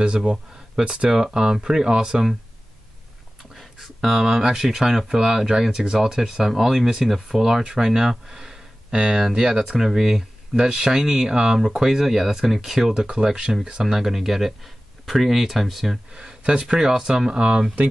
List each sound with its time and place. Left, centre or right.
1.0 s speech: centre
3.8 s speech: centre
4.6 s speech: centre
10.5 s speech: right
12.9 s speech: right; by 16.0 s centre
16.1 s speech: right